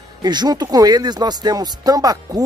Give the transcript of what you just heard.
E junto com eles nós temos tambacu,